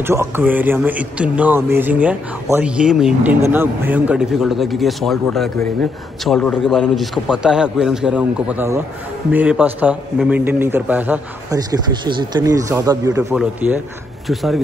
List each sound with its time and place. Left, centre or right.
0.0 s a man's voice: centre